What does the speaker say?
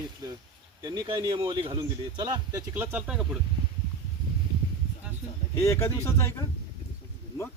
घेतलं, त्यांनी काय नियमावली घालून दिली. चला, त्या चिखलात चालताय का पुढं? हे एका दिवसाचं आहे का मग?